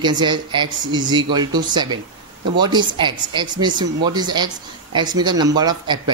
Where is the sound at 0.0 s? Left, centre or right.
Centre.